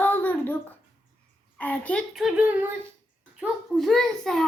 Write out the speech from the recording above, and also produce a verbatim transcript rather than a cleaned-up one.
Doldurduk. Erkek çocuğumuz çok uzun.